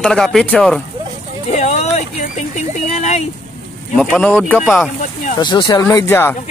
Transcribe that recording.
Talaga picture. Hindi, oh, ting ting ting anay. Mapanood ka pa sa social media.